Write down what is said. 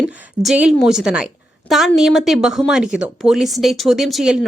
Jail മോചിതനായി. താൻ നിയമത്തെ ബഹുമാനിക്കുന്നു. പോലീസിന്റെ ചോദ്യം ചെയ്യലിനോട്.